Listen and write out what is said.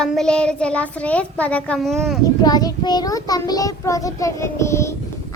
తమ్మిలేరు జలాశ్రయ పథకము. ఈ ప్రాజెక్ట్ పేరు తమ్మిలేరు ప్రాజెక్ట్ అటండి.